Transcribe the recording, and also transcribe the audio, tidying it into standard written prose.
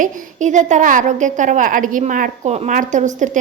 ಇದೇ ಥರ ಆರೋಗ್ಯಕರ ಅಡ್ಗೆ ಮಾಡಿ ತೋರಿಸ್ತಿರ್ತೇವೆ.